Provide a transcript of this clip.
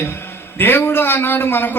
దేవుడు ఆనాడు మన.